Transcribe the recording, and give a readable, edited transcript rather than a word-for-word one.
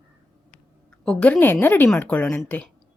ಒಗ್ಗರಣೆಯನ್ನು ready ಮಾಡ್ಕೊಳ್ಳೋಣಂತೆ.